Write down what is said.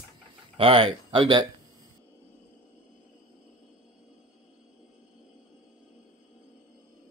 All right, I'll be back.